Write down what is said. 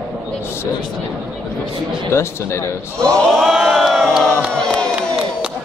Shit. Best tornadoes.